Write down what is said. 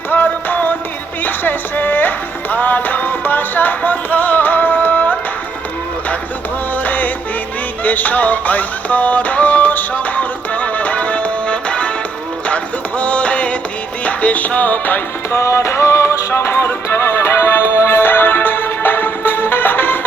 ধর্ম নির্বিশেষে ভালোবাসার বন্ধন। হাত ভরে দিদিকে সবাই করো সমর্থন, হাত ভরে দিদিকে সবাই করো সমর্থন।